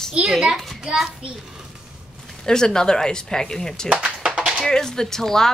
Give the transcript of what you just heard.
Ew, that's guffy. There's another ice pack in here too. Here is the tilapia.